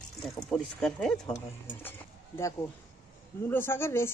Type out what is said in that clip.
দেখো পরিষ্কার হয়ে ধোয়া হয়ে গেছে। দেখো মূলো শাকের।